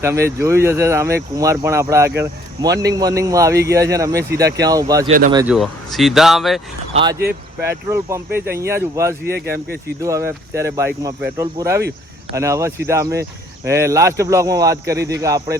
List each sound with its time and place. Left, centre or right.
0.0 s speech: centre
5.5 s speech: centre
6.9 s speech: centre
9.2 s speech: right
10.0 s speech: centre
11.8 s a sound: right
12.4 s speech: centre